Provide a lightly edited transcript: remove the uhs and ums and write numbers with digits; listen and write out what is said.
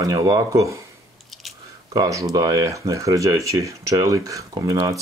Ovako, kažu da je nehrđajući čelik, kombinacija.